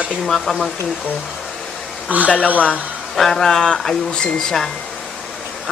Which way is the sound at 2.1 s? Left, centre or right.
Right.